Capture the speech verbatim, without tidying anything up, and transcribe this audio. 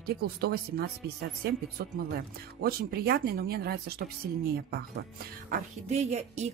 Артикул сто восемнадцать пятьдесят семь, пятьсот миллилитров. Очень приятный, но мне нравится, чтоб сильнее пахло. Орхидея и